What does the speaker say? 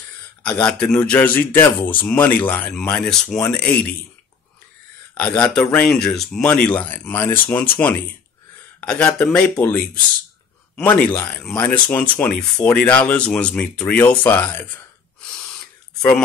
I got the New Jersey Devils money line minus 180. I got the Rangers money line minus 120. I got the Maple Leafs money line minus 120. $40 wins me 305. For